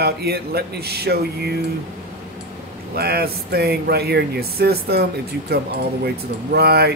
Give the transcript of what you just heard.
It. Let me show you last thing right here in your system. If you come all the way to the right,